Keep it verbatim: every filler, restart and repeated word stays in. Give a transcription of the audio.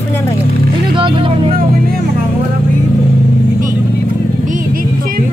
Ay, nagagawa na. Okay na yan, makakawala pa ito. Di, di, di, siyempre.